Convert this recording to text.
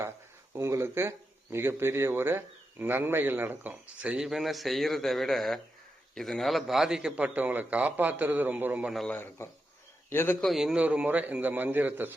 உங்களுக்கு மிகப்பெரிய ஒரு நன்மைகள் நடக்கும். செய்வன செய்யறதை விட இதனால பாதிக்கப்பட்டவங்களை காப்பாத்துறது ரொம்ப ரொம்ப நல்லா இருக்கும். எதுக்கும் இன்னொரு முறை இந்த மந்திரத்தை.